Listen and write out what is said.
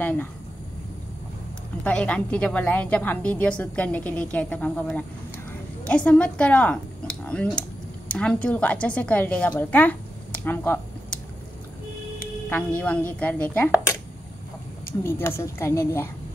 है ना। तो एक आंटी जो बोला है, जब हम वीडियो शूट करने के लिए किया तब हमको बोला ऐसा मत करो, हम चूल को अच्छे से कर देगा बोल का, हमको कंघी वंगी कर दे क्या वीडियो शूट करने दिया।